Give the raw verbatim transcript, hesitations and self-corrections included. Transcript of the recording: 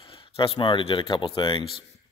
Customer already did a couple things.